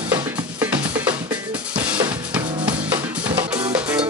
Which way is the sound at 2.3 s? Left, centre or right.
Centre.